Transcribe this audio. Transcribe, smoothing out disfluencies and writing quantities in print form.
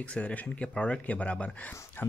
Acceleration के product के बराबर। हम।